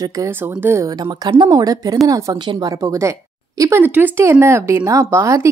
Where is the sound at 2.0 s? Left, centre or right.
Right.